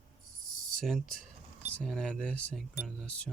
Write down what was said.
Send SND senkronizasyon.